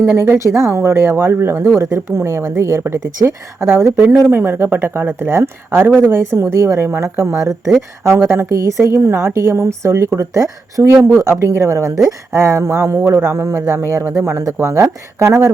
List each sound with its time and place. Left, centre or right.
0.3 s speech: right
8.8 s speech: right